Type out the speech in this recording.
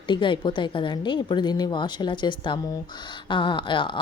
గట్టిగా అయిపోతాయి కదండి. ఇప్పుడు దీన్ని వాష్ ఎలా చేస్తాము?